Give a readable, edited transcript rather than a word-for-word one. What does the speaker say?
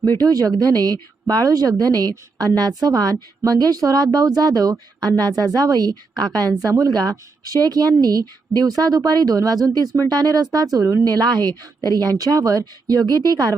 मिठू जगधने, बाळू जगधने, अण्णा चव्हाण, मंगेश थोरातभाऊ जाधव, अण्णाचा जावई, काका यांचा मुलगा शेख यांनी दिवसा दुपारी 2 वाजून 30 मिनिटांनी रस्ता चोरून नेला आहे. तर यांच्यावर योग्य ती कारवाई.